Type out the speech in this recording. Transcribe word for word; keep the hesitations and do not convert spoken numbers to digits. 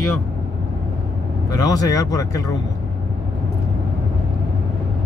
Pero vamos a llegar por aquel rumbo.